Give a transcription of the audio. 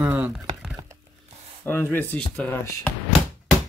Vamos ver se isto racha.